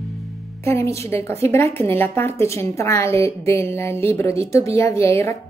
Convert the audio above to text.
Cari amici del Coffee Break, nella parte centrale del libro di Tobia vi è il racconto